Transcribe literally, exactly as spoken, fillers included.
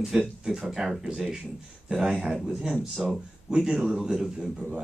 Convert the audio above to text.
Fit the characterization that I had with him. So we did a little bit of improvisation.